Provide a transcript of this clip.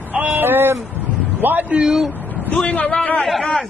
What do you doing around here? Guys.